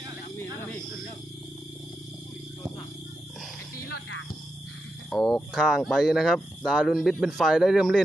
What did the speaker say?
ออกข้างไปนะครับ ดารุนบิดเป็นฝ่ายได้เริ่มเล่น